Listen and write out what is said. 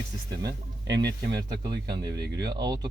Sistemi emniyet kemeri takılıyken devreye giriyor. Auto.